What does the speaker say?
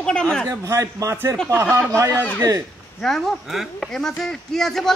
আজকে ভাই মাছের পাহাড় ভাই আজকে। জানবো এই মাছে কি আছে বল?